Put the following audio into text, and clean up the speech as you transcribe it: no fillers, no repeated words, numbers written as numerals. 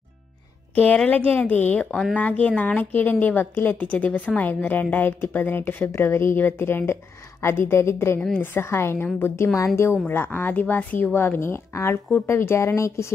കേരള ജനതയെ ഒന്നാകെ നാണക്കേടിന്റെ വക്കിലെത്തിച്ച ദിവസമായിരുന്നു 2018 ഫെബ്രുവരി 22. അതിദരിദ്രനും നിസ്സഹായനും ബുദ്ധിമാന്ദ്യവുമുള്ള ആദിവാസി യുവാവിനെ ആൾക്കൂട്ട വിചാരണയ്ക്ക്.